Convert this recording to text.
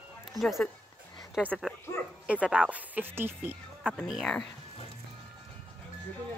Joseph is about 50 feet up in the air.